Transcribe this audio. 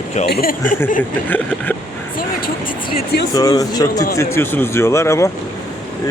Aldım. Sonra çok titretiyorsunuz Sonra çok diyorlar. titretiyorsunuz diyorlar ama.